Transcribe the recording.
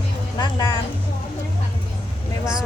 นั่งนาน ไม่ว่า